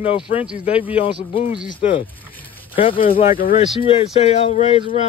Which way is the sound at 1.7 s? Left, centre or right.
Centre.